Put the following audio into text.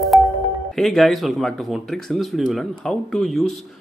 Hey guys, welcome back to Phone Tricks. In this video, we learn how to use